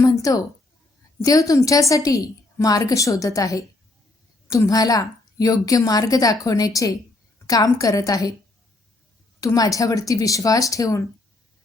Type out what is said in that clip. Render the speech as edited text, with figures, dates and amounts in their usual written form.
म्हणतो, देव तुमच्यासाठी मार्ग शोधत आहे, तुम्हाला योग्य मार्ग दाखवण्याचे काम करत आहे. तू माझ्यावरती विश्वास ठेवून.